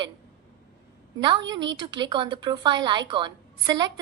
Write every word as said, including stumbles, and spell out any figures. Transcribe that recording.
Now you need to click on the profile icon, select the